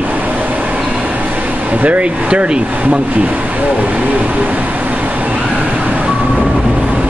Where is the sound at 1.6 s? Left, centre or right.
Right.